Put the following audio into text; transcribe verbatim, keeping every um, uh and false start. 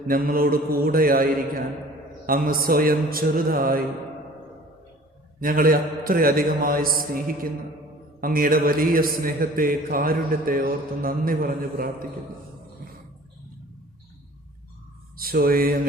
ഞങ്ങളോട് കൂടെയായിരിക്കാൻ അങ്ങ് സ്വയം ചെറുതായി ഞങ്ങളെ അത്രയധികമായി സ്നേഹിക്കുന്നു. അങ്ങയുടെ വലിയ സ്നേഹത്തെ, കാരുണ്യത്തെ ഓർത്ത് നന്ദി പറഞ്ഞ് പ്രാർത്ഥിക്കുന്നു. ഈശോയെ.